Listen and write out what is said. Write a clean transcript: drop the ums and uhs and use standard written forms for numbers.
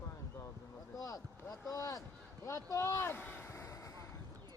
Тайм, да, 1-1. Платон! Платон! Платон!